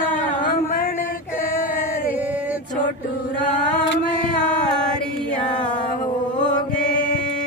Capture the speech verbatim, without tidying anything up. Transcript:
ब्राह्मण करे छोटू राम आरिया हो गए।